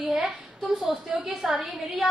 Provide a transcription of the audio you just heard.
है, तुम सोचते हो कि सारी मेरी।